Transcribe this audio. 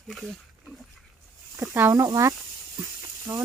Ketau no wat.